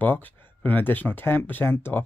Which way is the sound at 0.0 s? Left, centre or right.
Left.